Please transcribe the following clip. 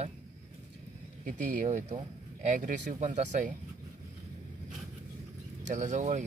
किती हे होतो, ॲग्रेसिव्ह पण तसा आहे. त्याला जवळ.